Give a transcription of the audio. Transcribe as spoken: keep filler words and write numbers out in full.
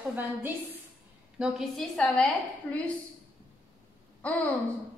quatre-vingt-dix. Donc ici, ça va être plus onze.